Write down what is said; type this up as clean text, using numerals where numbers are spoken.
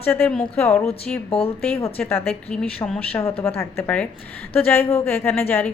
বাচ্চাদের মুখে অরুচি বলতেই হচ্ছে তাদের কৃমির সমস্যা হয়তো বা থাকতে পারে। তো যাই হোক, এখানে জারি।